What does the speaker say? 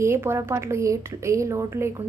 ఏ పొరపాట్లు ఏ లోటు లేకుండా.